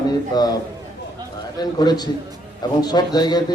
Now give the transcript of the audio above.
আমি অ্যাটেন্ড করেছি এবং সব জায়গাতে।